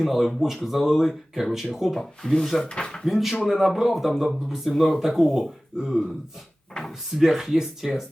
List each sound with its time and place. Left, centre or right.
0.0 s speech: centre
2.0 s speech: centre
3.0 s speech: centre
6.8 s speech: centre
7.2 s speech: centre